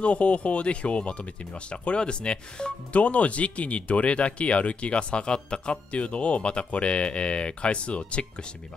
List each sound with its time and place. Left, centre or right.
0.0 s speech: left
2.9 s speech: left
5.9 s speech: left